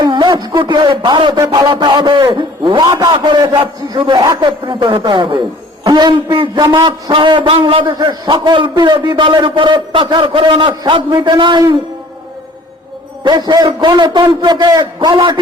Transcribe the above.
লেজ গুটিয়ে ভারতে পালাতে হবে। ওয়াদা করে যাচ্ছি, শুধু একত্রিত হতে হবে। বিএনপি, জামাত সহ বাংলাদেশের সকল বিরোধী দলের উপর অত্যাচার করে ওনার স্বাদ মিটে নাই। দেশের গণতন্ত্রকে গলা।